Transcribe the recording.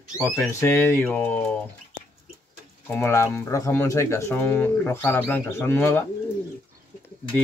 Pues pensé, digo, como las rojas mosaicas son rojas, las blancas son nuevas,